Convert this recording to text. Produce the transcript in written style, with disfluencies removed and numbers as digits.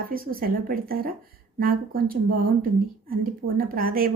ఆఫీసుకు సెలవు పెడతారా? నాకు కొంచెం బాగుంటుంది అంది పూర్ణ ప్రాధేయ.